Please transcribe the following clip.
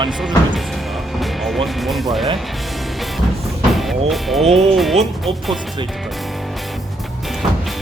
많이 써주는 게 좋습니다. One bar에 오, one upper straight까지.